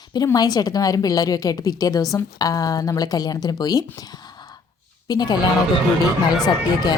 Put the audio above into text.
പിന്നെ ഉമ്മായും ചേട്ടന്മാരും പിള്ളേരും ഒക്കെ ആയിട്ട് പിറ്റേ ദിവസം നമ്മൾ കല്യാണത്തിന് പോയി. പിന്നെ കല്യാണമൊക്കെ കൂടി നല്ല സദ്യയൊക്കെ.